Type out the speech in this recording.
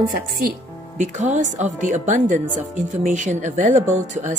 Succeed. Because of the abundance of information available to us.